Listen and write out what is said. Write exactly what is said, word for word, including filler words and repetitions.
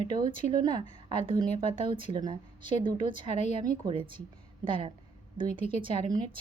টমেটোও ছিল না আর ধনে পাতাও ছিল না, সে দুটো ছাড়াই আমি করেছি। দাঁড়ান, দুই থেকে চার মিনিট।